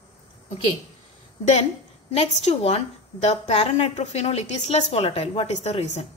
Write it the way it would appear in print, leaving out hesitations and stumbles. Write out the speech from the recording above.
Okay. Then next one, the paranitrophenol, it is less volatile. What is the reason?